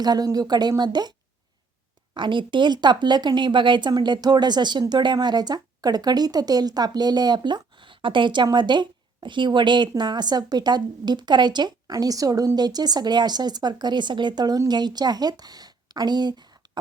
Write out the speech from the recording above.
घालून घेऊ कढईमध्ये. आणि तेल तापलं की नाही बघायचं म्हटलं थोडंसं शिंतोड्या मारायचा. कडकडीत तेल तापलेलं आहे आपलं. आता ह्याच्यामध्ये ही वडे आहेत ना, असं पिठात डीप करायचे आणि सोडून द्यायचे. सगळे अशाच प्रकारे सगळे तळून घ्यायचे आहेत. आणि.